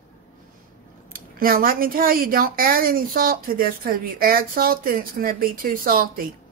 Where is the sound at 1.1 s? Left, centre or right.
Right.